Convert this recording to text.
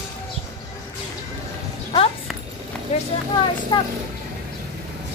Oops! There's a car. Stop!